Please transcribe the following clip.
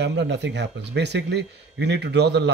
Camera, nothing happens. Basically, you need to draw the